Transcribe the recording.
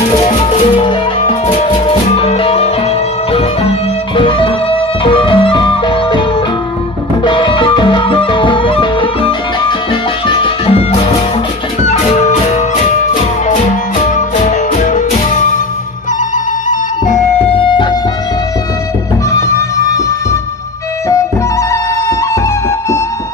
(no speech)